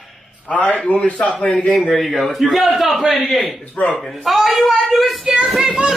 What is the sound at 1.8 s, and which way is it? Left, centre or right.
Speech, centre.